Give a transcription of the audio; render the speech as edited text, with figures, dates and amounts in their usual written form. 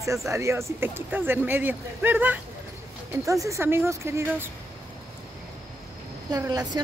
Gracias a Dios y te quitas del medio, ¿verdad? Entonces, amigos queridos, la relación.